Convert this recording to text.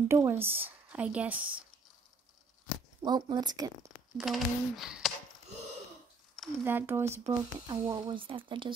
Doors, I guess. Well, let's get going. That door's broken. Oh, what was that that just